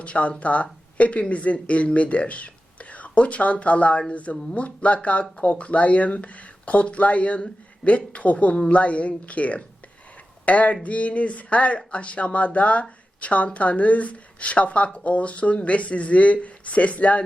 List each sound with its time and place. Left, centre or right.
0.0 s speech: left